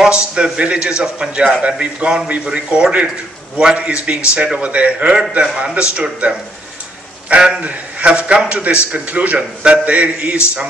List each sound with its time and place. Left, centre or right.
0.1 s a man's voice: right
7.2 s a man's voice: centre